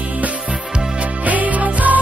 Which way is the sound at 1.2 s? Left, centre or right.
Right.